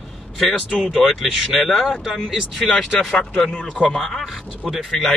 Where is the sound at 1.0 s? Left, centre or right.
Centre.